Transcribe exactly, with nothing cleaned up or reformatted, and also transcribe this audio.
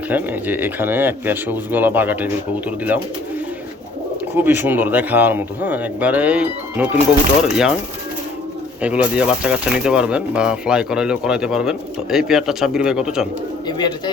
দেখেন, এই যে এখানে এক পেয়ার সবুজ গলা বাঘা টাইপের কবুতর দিলাম, খুবই সুন্দর দেখার মতো। হ্যাঁ, একবারেই নতুন কবুতর, ইয়াং। এগুলো দিয়ে বাচ্চা কাচ্চা নিতে পারবেন বা ফ্লাই করাইলেও করাইতে পারবেন। তো এই পেয়ারটা ছাব্বির ভাই কত চান? এই বিয়েটা।